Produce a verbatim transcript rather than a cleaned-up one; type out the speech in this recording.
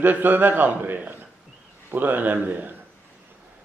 Bize sövme kalmıyor yani. Bu da önemli yani.